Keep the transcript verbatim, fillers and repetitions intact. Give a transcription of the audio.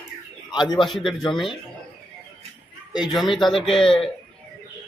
আদিবাসীদের জমি, এই জমি তাদেরকে।